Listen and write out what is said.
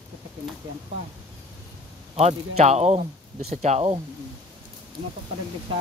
Sa kinatiyan pa. Oh, Tiaong. Doon sa Tiaong. Mapapadagdag sa.